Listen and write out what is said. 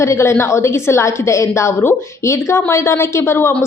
ಸೌಕರ್ಯಗಳನ್ನು ಒದಗಿಸಲಾಗಿದೆ ಎಂದ ಅವರು, ಈದ್ಗಾ ಮೈದಾನಕ್ಕೆ ಬರುವ.